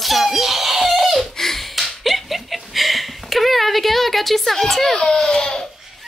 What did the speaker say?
Something. Come here, Abigail. I got you something too.